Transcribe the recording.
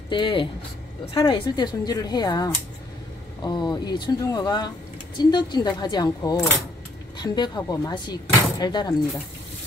살아있을 때 손질을 해야 이 천중어가 찐덕찐덕하지 않고 담백하고 맛이 있고 달달합니다.